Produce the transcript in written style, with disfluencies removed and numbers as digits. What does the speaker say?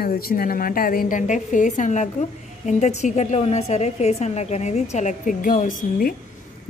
అది వచ్చిందన్నమాట. అదేంటంటే ఫేస్ అన్లాక్. ఎంత చీకట్లో ఉన్నా సరే ఫేస్ అన్లాక్ అనేది చాలా క్విక్గా వస్తుంది.